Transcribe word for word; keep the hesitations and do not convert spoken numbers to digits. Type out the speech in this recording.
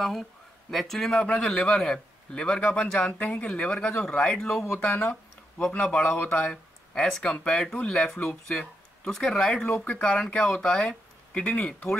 हूँ। एक्चुअली में अपना जो लिवर है, लिवर का अपन जानते हैं कि लिवर का जो राइट लोब होता है ना, वो अपना बड़ा होता है as compare to left lobe से। तो उसके राइट लोब के कारण क्या होता है, किडनी थोड़ी।